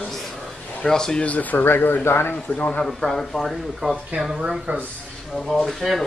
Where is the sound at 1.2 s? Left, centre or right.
Left.